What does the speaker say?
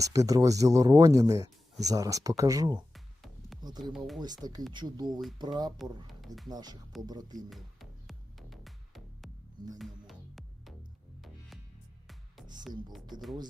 З підрозділу Роніни. Зараз покажу. Отримав ось такий чудовий прапор від наших побратимів. На ньому символ підрозділу.